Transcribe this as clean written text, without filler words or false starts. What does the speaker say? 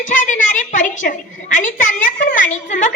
देणारे परीक्षक आणि चांदण्याप्रमाणे चमक.